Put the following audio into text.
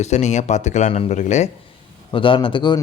நீங்கள் பார்த்துக்கலாம் நண்பர்களே. உதாரணத்துக்கு.